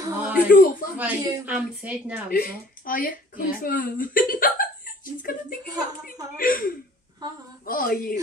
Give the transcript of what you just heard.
No, fuck you. I'm fit now, so. Are you? Confirm. She's gonna think Oh, you.